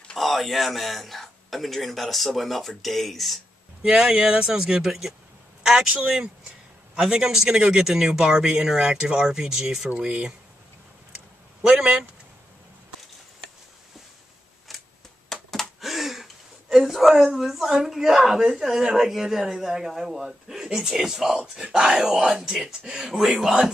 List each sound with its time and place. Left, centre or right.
0.2 s a man's voice: centre
3.8 s speech: centre
7.0 s speech: centre
11.8 s speech: right
14.7 s typewriter: centre
15.3 s gasp: centre
15.8 s a sound: centre
17.8 s speech: centre